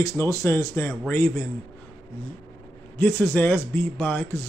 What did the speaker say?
Makes no sense that Raven gets his ass beat by